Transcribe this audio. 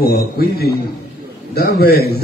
Của quý vị đã về.